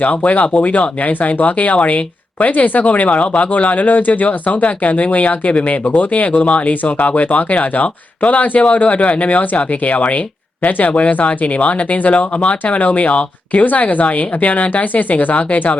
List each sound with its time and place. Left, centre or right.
0.0 s speech: left
1.4 s speech: left
10.6 s speech: left
13.7 s speech: left